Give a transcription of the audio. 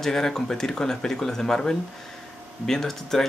Llegar a competir con las películas de Marvel? Viendo este tráiler.